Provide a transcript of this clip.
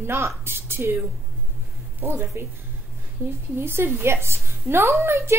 Not to. Well, Jeffy, you said yes. No, I didn't.